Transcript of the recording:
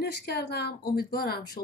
کردم. امیدوارم شما.